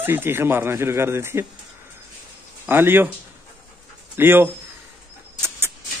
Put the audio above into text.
चीखें मारना शुरू कर देती है। हाँ लियो लियो।